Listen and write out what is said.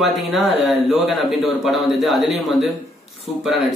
பாத்தீங்கன்னா லோகன் அப்படின்ற ஒரு படம் வந்தது. அதுலயும் வந்து சூப்பரா.